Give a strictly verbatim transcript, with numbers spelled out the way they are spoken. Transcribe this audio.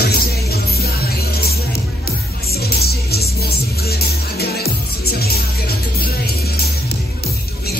J, wanna fly like Lois Lane. My soul chick just wants some good. I got it all, so tell me how could I complain? Ain't no need to be.